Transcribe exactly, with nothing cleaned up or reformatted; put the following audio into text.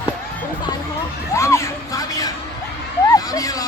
สงสารเขา ซาเวียซาเวีย ซาเวียเรา